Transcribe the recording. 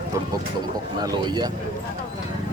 Tumpok-tumpok na luya.